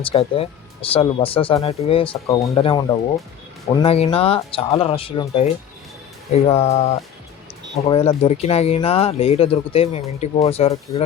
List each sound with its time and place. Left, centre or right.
0.0 s speech: left
3.8 s speech: left